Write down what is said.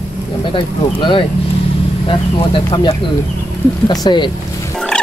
ยังไม่ได้ปลูกเลย นะมัวแต่ทำอย่างอื่น เกษตร